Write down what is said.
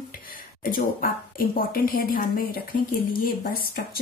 जो आप इंपॉर्टेंट है ध्यान में रखने के लिए बस स्ट्रक्चर।